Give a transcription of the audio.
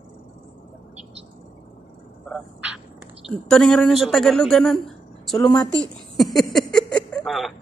Antonaa i ngaran iyan sa Tagalog anan? Solomati.